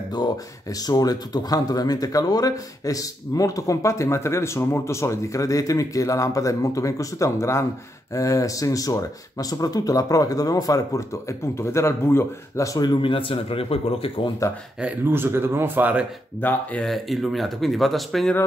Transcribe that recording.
Sole, tutto quanto, ovviamente calore, è molto compatta, i materiali sono molto solidi, credetemi che la lampada è molto ben costruita, ha un gran sensore, ma soprattutto la prova che dobbiamo fare è appunto vedere al buio la sua illuminazione, perché poi quello che conta è l'uso che dobbiamo fare da illuminato. Quindi vado a spegnere.